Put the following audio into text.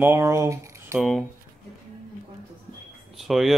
Tomorrow. So yeah.